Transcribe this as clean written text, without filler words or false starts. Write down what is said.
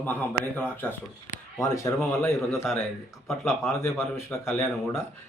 మహా భయంకర రాక్షసుడు. వాని చర్మం వల్ల ఈ రొంజ తయారైంది. అప్పట్లో పార్వతీ పరమేశ్వర కళ్యాణం కూడా.